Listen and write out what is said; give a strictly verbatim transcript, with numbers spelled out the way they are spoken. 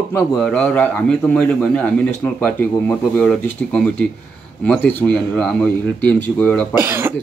मा गएर र हामी त मैले भने हामी नेसनल पार्टीको मतलब एउटा डिस्ट्रिक्ट कमिटी मात्रै छौँ यहाँनिर, हाम्रो हिल टिएमसीको एउटा पार्टी मात्रै।